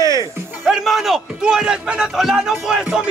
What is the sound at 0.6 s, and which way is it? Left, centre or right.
A man's voice, centre.